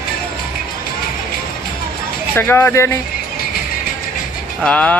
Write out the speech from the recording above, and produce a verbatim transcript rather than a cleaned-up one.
સગાવા દે ની. હા.